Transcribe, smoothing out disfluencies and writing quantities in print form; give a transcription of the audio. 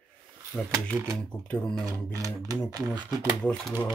La prăjit în cuptorul meu, bine cunoscutul vostru.